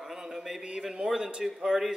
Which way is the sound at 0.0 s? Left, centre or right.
Centre.